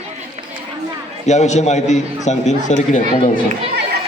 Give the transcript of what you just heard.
याविषयी माहिती सांगतील सर. इकडे कोंडावर सर.